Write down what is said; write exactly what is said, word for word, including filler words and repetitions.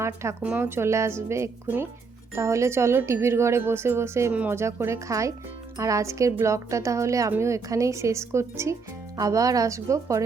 আর ঠাকুমাও চলে আসবে এক্ষুনি। তাহলে চলো টিভির ঘরে বসে বসে মজা করে খাই। আর আজকের ব্লগটা তাহলে আমিও এখানেই শেষ করছি, আবার আসবো পরে।